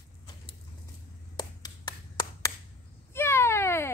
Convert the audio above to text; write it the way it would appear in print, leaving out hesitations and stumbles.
Yay!